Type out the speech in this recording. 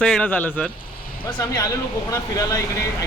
येणं झालं सर? बस, आम्ही आलेलो कोकणात फिरायला इकडे.